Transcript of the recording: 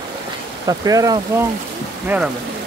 Τα πέρα εδώ, Merhaba.